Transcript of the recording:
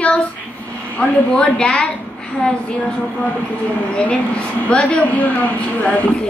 On the board, Dad has 0 so far because he hasn't landed. Brother, we don't know what you have because.